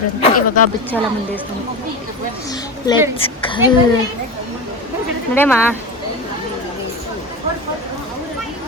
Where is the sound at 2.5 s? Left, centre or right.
Centre.